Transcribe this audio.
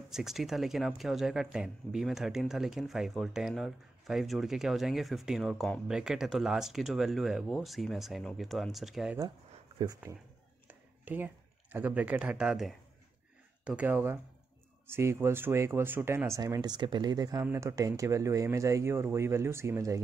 60 था लेकिन अब क्या हो जाएगा 10, बी में 13 था लेकिन 5, और 10 और 5 जुड़ के क्या हो जाएंगे 15, और ब्रैकेट है तो लास्ट की जो वैल्यू है वो सी में असाइन होगी, तो आंसर क्या आएगा 15। ठीक है, अगर ब्रैकेट हटा दें तो क्या होगा, c equals to a equals to 10, assignment इसके पहले ही देखा हमने, तो 10 की वैल्यू ए में जाएगी और वही वैल्यू सी में जाएगी।